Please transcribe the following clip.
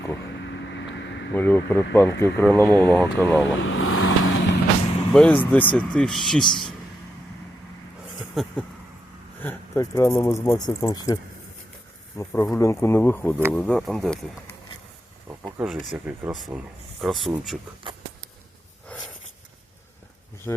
Мальові передпанки україномовного каналу. Без 10 6. Так рано ми з Максиком ще на прогулянку не виходили, да? А де ти? О, покажись, який красун. Красунчик. Вже.